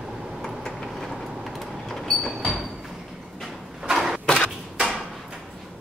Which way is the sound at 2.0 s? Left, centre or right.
Centre.